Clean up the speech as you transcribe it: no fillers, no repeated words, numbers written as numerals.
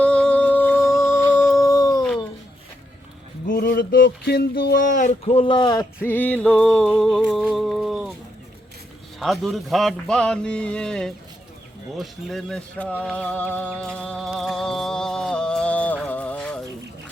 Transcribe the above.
গুরুর দক্ষিণ দুয়ার খোলা ছিল, সাধুর ঘাট বানিয়ে বসলেন সাই।